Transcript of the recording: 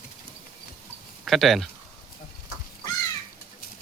Khatena.